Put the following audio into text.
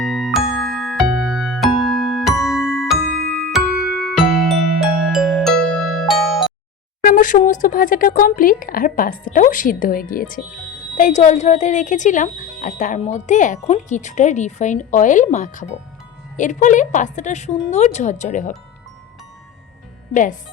আমার সমস্ত ভাজাটা কমপ্লিট আর পাস্তাটাও সিদ্ধ হয়ে গিয়েছে, তাই জল ঝরাতে রেখেছিলাম। আর তার মধ্যে এখন কিছুটা রিফাইন্ড অয়েল মাখাবো, এর ফলে পাস্তাটা সুন্দর ঝরঝরে হবে। ব্যাস।